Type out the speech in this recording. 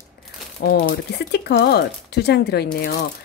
이렇게 스티커 두 장 들어있네요.